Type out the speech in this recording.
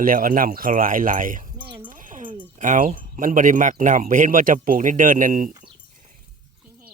แล้วเอาน้ำเขาหลายหลาย แม่นบ่เอ้ย เอามันบ่ได้มักน้ำ บ่เห็นบ่จะปลูกในเดิ่นนั่น